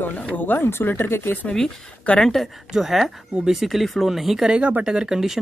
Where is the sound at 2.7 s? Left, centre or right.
Centre.